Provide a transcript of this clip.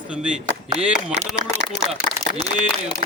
ఏ మండలంలో కూడా ఏ